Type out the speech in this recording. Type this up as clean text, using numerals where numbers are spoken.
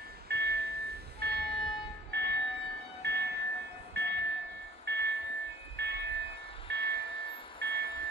(no speech)